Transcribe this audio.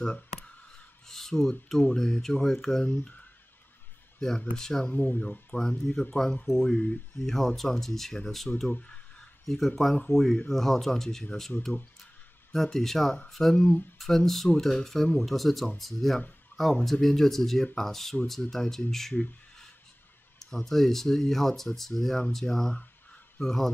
的速度呢，就会跟两个项目有关，一个关乎于1号撞击前的速度，一个关乎于2号撞击前的速度。那底下分数的分母都是总质量，那我们这边就直接把数字带进去。好，这里是1号的质量加2号。